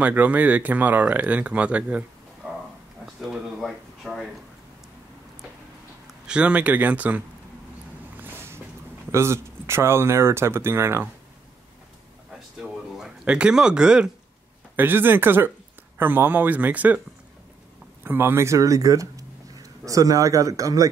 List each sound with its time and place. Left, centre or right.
0.0 s speech: centre
3.2 s speech: centre
6.0 s a man's voice: centre
9.1 s speech: right
12.5 s a sound: centre
14.8 s speech: right
18.0 s speech: right